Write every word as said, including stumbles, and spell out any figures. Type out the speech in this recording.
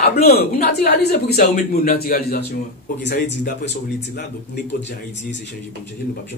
A blan, ou natiralize, pou ki sa ou met mo natiralizasyon an? Ok, sa vle di, daprè sa w vle di la, donk nenpòt jan Ayiti ye, se chanje pou n chanje, nou pap janm.